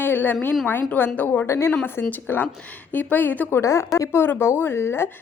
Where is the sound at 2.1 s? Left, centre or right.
Left.